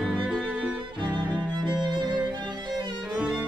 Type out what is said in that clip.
(no speech)